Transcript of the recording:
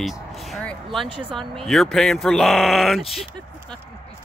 All right, lunch is on me. You're paying for lunch.